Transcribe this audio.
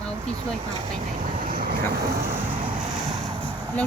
เขาที่ช่วยพาไปไหนมาไหน ครับผม แล้ว